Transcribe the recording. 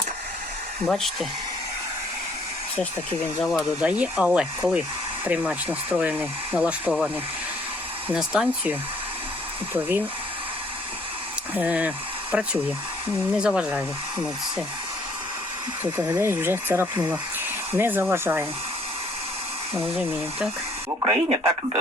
Бачите, все ж таки він заваду дає, але коли приймач настроєний, налаштований на станцію, то він працює, не заважає. Ось все. Тут десь вже царапнуло. Не заважає. Розуміємо, так? В Україні так.